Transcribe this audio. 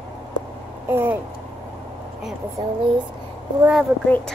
And I have the Zolies. We'll have a great time.